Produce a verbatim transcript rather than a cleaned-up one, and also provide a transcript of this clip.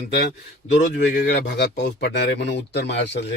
दररोज वेगवेगळ्या भागात पाऊस पडणार आहे, म्हणून उत्तर महाराष्ट्रातल्या.